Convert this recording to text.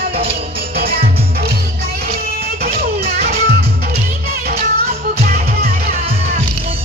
ఇంటికిరా, నీకై వేచి ఉన్నారా, నీకై కాపు కాసారా.